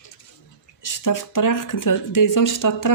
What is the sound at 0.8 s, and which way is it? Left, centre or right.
Speech, left.